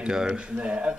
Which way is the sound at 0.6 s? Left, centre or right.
Right.